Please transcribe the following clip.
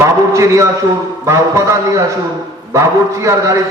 বাবুর্চি নিয়ে আসুন বা উপাদান নিয়ে আসুন, বাবুর্চি আর গাড়ি।